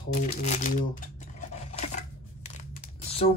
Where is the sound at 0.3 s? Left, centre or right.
Left.